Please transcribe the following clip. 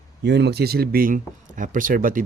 Yun magsisilbing preservative.